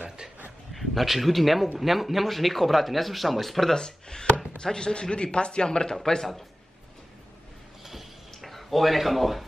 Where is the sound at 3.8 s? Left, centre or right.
Centre.